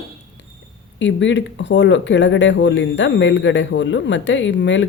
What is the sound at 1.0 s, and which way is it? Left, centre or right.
Speech, left.